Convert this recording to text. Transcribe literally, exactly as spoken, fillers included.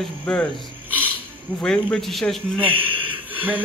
Buzz. Vous voyez, ou bien tu cherches nom. Mais